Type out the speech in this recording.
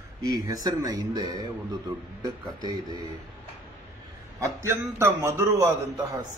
ಈ ಹೆಸರಿನ ಹಿಂದೆ ಒಂದು ದೊಡ್ಡ ಕತೆ ಇದೆ. ಅತ್ಯಂತ ಮಧುರವಾದಂತಹ.